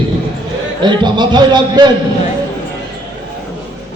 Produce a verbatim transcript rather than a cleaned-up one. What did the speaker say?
এটা মাথায় রাখবেন।